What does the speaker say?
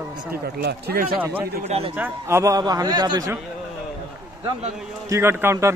Ticket ल ठिकै छ। अब हामी जाँदैछौँ टिकट काउन्टर।